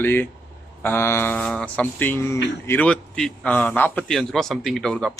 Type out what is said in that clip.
Something 45 ரூபா something கிட்ட வருது.